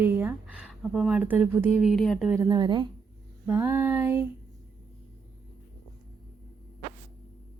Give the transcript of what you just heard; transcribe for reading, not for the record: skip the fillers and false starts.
ചെയ്യുക. അപ്പം അടുത്തൊരു പുതിയ വീഡിയോ ആയിട്ട് വരുന്നവരെ ബായ്.